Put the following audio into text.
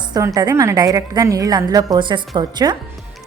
వస్తూ ఉంటుంది. మనం డైరెక్ట్గా నీళ్ళు అందులో పోసేసుకోవచ్చు.